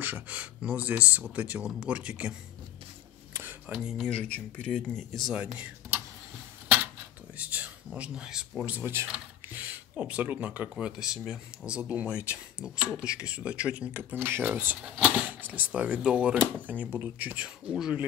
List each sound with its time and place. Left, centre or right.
0.0 s speech: centre
3.6 s speech: centre
4.0 s speech: centre
5.3 s speech: centre
7.3 s a sound: centre
8.7 s speech: right
9.5 s speech: centre